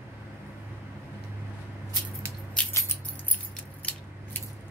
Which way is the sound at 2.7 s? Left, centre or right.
Left.